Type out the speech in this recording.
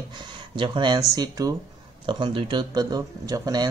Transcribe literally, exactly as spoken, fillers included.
যখন N C two তখন দুইটা উৎপাদক, যখন এন।